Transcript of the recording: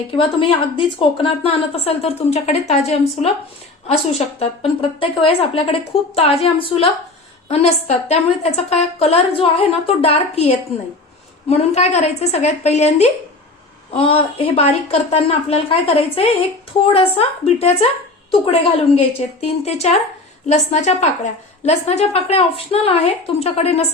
किंवा तुम्ही अगदीच कोकणातनं आणत असाल तर तुमच्याकडे ताजे आमसुलं असू शकतात, पण प्रत्येक वेळेस आपल्याकडे खूप ताजे आमसुलं नसतात, त्यामुळे त्याचा काय कलर जो आहे ना तो डार्क येत नाही. म्हणून काय करायचं, सगळ्यात पहिल्यांदा हे बारीक करताना आपल्याला काय करायचंय, एक थोडासा बिट्याचा तुकडे घालून घ्यायचे, 3 ते 4 लसणाच्या पाकळ्या. लसणाच्या पाकळ्या ऑप्शनल आहे, तुमच्याकडे नसेल.